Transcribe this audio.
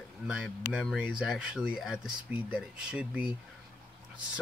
My memory is actually at the speed that it should be.